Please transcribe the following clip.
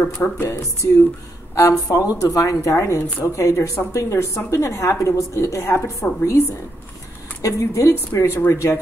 Purpose, to follow divine guidance. Okay, there's something that happened. It happened for a reason. If you did experience a rejection,